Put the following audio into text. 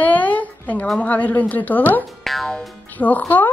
Venga, vamos a verlo entre todos. Rojo.